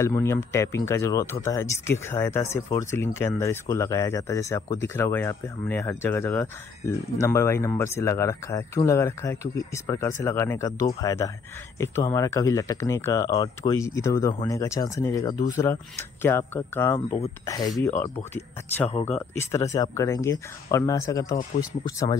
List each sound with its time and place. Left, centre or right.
0.0 s speech: centre
18.9 s speech: left
19.1 s speech: centre